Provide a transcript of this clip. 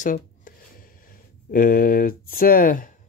Це.